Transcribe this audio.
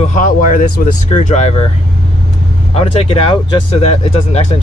Hotwire this with a screwdriver. I'm gonna take it out just so that it doesn't accidentally